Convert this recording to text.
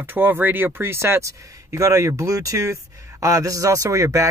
12 radio presets. You got all your Bluetooth. This is also where your back